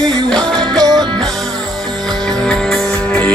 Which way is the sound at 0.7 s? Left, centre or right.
Right.